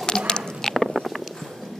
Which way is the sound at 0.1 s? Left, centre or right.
Centre.